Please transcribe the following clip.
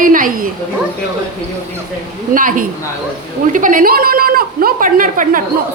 नाही आहे. नाही, उलटी पण नाही. No no no no no, पडणार पडणार, नो.